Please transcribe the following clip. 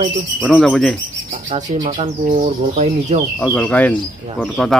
Itu. Burung udah bunyi. Tak kasih makan pur golkoin hijau. Oh, golkoin. Ya. Pur total.